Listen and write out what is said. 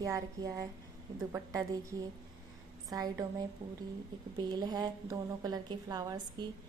तैयार किया है। दुपट्टा देखिए, साइडों में पूरी एक बेल है दोनों कलर के फ्लावर्स की।